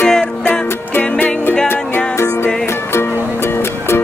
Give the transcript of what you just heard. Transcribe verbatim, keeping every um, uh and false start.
Que me engañaste.